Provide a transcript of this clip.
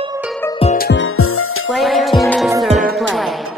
Player 2 to serve play.